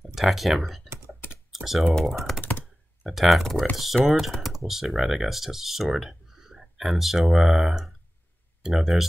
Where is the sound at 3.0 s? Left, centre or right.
Centre.